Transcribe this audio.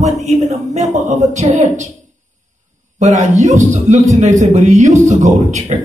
Wasn't even a member of a church. But I used to, look to they say, but he used to go to church.